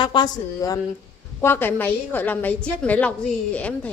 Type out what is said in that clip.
Qua cái máy gọi là máy chiết, máy lọc gì em thấy.